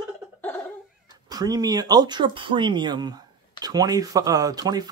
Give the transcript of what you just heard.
Premium, ultra premium, 25.